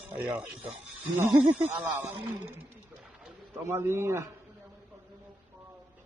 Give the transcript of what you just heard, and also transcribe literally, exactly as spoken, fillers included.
Aí, ó, Chitão. Não, olha lá, lá. Toma a linha.